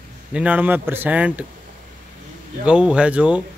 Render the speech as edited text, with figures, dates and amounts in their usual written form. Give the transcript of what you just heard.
99% गऊ है जो।